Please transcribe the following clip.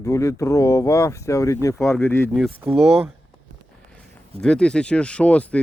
Дволітрова, вся в рідній фарбі, рідні скло. 2006.